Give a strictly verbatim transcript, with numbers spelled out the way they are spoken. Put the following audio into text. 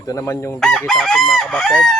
Ito naman yung binigay sa atin, mga kabakyard.